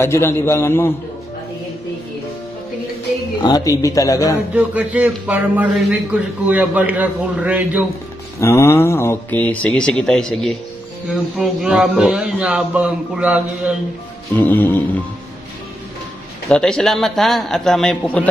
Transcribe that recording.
Radyo lang libangan mo. Patigil-tigil. Ah, TV talaga. Radyo kasi para marinig ko si Kuya Val sa Cool Radio. Ah, okay. Sige, sige tayo, sige. Yung programa Opo. niya, inaabangan ko lagi yan. Tatay, salamat ha. At may pupunta.